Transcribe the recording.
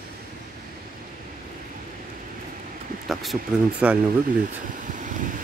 Так все провинциально выглядит.